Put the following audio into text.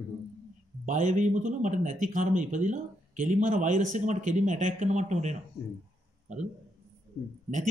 බය වීම තුළ මට නැති කර්ම ඉපදිලා කෙලින්ම අර වෛරස් එක මට කෙලින්ම ඇටැක් කරන මට්ටමට එනවා. හරිද? නැති.